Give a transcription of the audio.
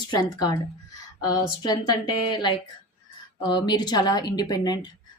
Strength card. Strength అంటే like మీరు చాలా ఇండిపెండెంట్.